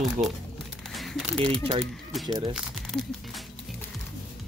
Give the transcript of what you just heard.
Sugo. Kay Richard Gutierrez.